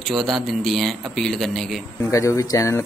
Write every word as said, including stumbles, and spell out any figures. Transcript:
चौदह दिन दिए हैं अपील करने के। इनका जो भी चैनल।